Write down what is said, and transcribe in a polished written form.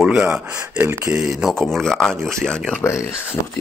El que no comulga años y años, no.